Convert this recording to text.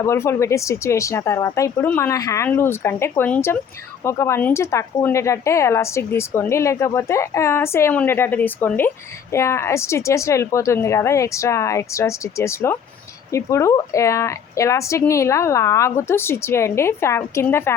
Double fold పెట్టి stitch వేసిన తర్వాత ఇప్పుడు మన హ్యాండ్ లూజ్ కంటే కొంచెం ఒక 1 ఇంచ్ తక్కువ ఉండేటట్టే ఎలాస్టిక్ తీసుకోండి, లేకపోతే సేమ్ ఉండేటట్టు తీసుకోండి. స్టిచ్చెస్లో వెళ్ళిపోతుంది కదా ఎక్స్ట్రా స్టిచ్చెస్లో. ఇప్పుడు ఎలాస్టిక్ని ఇలా లాగుతూ స్టిచ్ వేయండి. కింద.